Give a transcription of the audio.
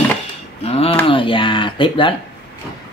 Đó, và tiếp đến.